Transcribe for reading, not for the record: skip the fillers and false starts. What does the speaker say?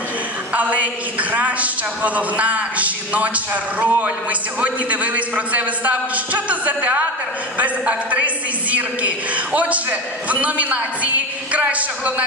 Але і краща головна жіноча роль. Ми сьогодні дивились про це виставу. Що то за театр без актриси зірки? Отже, в номінації «Краща головна